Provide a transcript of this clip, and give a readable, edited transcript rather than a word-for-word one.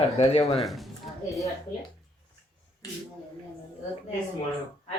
અડધા જેવો બનાવ્યો.